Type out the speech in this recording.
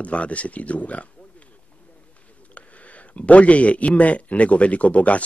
22. Bolje je ime nego veliko bogatstvo.